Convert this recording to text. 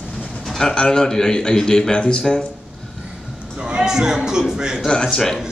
I don't know, dude. Are you a Dave Matthews fan? No, I'm a Sam Cooke fan. Oh, that's right.